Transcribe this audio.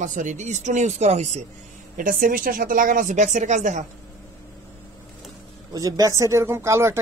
Sorry, এটা stone use করা হয়েছে। এটা সেমিস্টার সাথে লাগানো আছে। ব্যাক সাইডের কাজ দেখা, ওই যে ব্যাক সাইডে এরকম কালো একটা।